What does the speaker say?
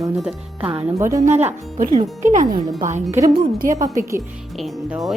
കാണുമ്പോൾ ഒന്നല്ല, ഒരു ലുക്കില്ലാന്നേ ഉള്ളൂ. ഭയങ്കര ബുദ്ധിയാ പപ്പിക്ക്. എന്തോ.